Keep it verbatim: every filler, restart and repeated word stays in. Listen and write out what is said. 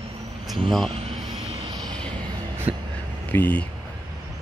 To not be.